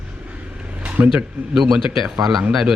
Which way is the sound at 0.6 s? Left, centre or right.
Right.